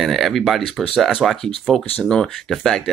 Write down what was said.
Everybody's perception. That's why I keep focusing on the fact that.